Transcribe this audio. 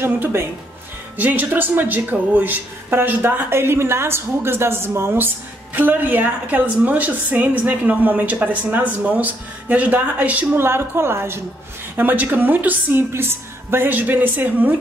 Muito bem. Gente, eu trouxe uma dica hoje para ajudar a eliminar as rugas das mãos, clarear aquelas manchas sênis, né, que normalmente aparecem nas mãos e ajudar a estimular o colágeno. É uma dica muito simples, vai rejuvenescer muito.